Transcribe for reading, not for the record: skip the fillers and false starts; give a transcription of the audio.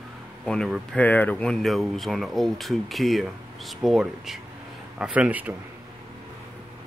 On the repair of the windows on the 02 Kia Sportage. I finished them.